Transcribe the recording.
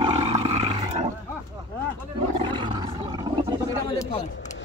এটা আমাদের।